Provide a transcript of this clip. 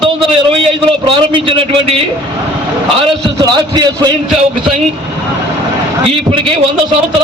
1925లో ప్రారంభించినటువంటి ఆర్ఎస్ఎస్ రాష్ట్రీయ స్వయం సేవక సంఘ్ ఇప్పటికి 100 సంవత్సరాలు.